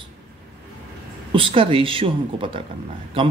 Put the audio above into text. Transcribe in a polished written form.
उसका रेशियो हमको पता करना है।